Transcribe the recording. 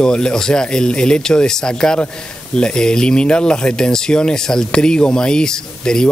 O sea, el hecho de sacar, eliminar las retenciones al trigo, maíz derivado.